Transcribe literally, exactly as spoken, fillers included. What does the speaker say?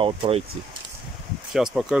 Вот пройти. Сейчас покажу.